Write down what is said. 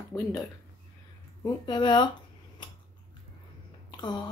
Window. Oh, there we are. Oh,